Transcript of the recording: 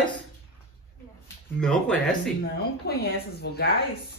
Não conhece? Não conhece as vogais?